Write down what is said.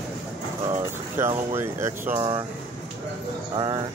It's a Callaway XR iron.